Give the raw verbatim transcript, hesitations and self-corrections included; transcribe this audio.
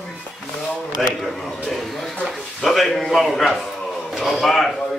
Daj ga malo, ej. Dodaj mu malo gasa. Dobar.